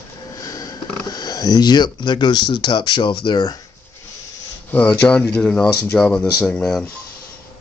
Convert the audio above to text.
Yep, that goes to the top shelf there. John, you did an awesome job on this thing, man.